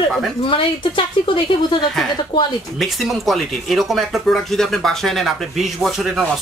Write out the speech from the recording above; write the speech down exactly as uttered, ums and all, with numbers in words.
পাবেন। মানে এটা চাকচিক্য দেখে বোঝা যাচ্ছে হ্যাঁ। যেটা কোয়ালিটি, ম্যাক্সিমাম কোয়ালিটির। এরকম একটা প্রোডাক্ট যদি আপনি বাসায় নেন, আপনি বিশ বছর এটা।